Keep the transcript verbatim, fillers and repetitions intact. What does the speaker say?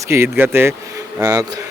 আজকে ঈদগাতে।